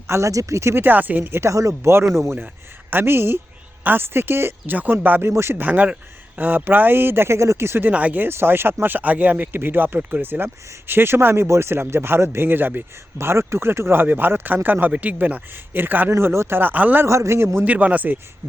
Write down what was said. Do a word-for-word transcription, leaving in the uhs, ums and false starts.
আল্লাহ যে পৃথিবীতে আছেন এটা হলো বড় নমুনা। আমি আজ থেকে যখন বাবরি মসজিদ ভাঙার প্রায় দেখা গেল কিছুদিন আগে, ছয় সাত মাস আগে আমি একটি ভিডিও আপলোড করেছিলাম, সেই সময় আমি বলছিলাম যে ভারত ভেঙে যাবে, ভারত টুকরো টুকরো হবে, ভারত খান খান হবে, টিকবে না। এর কারণ হলো তারা আল্লাহর ঘর ভেঙে মন্দির বানাছে।